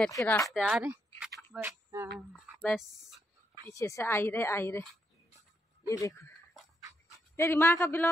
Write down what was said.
के रास्ते आ रहे। हाँ, बस पीछे से आई रहे आई रहे। ये देखो तेरी माँ का।